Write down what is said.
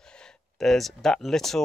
There's that little